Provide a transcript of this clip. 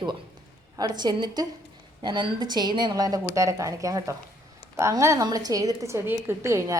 പോവാം. അവിടെ ചെന്നിട്ട് ഞാൻ എന്ത് ചെയ്യുന്നതെന്നുള്ളത് എന്റെ കൂട്ടുകാരെ കാണിക്കാം കേട്ടോ. അപ്പം അങ്ങനെ നമ്മൾ ചെയ്തിട്ട് ചെടിയൊക്കെ ഇട്ട് കഴിഞ്ഞാൽ.